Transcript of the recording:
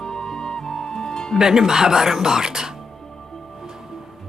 Benim haberim vardı.